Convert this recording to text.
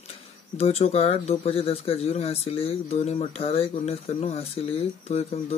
2 चौक 8, 2 5 10 का 0 हासिल 1, 2 9 18, 1 19 का 9 हासिल 1, 2 1 2।